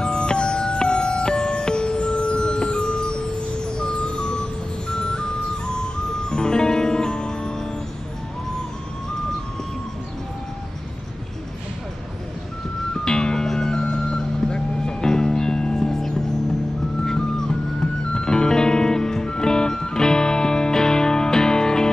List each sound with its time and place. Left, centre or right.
0.0 s music: left
13.0 s music: left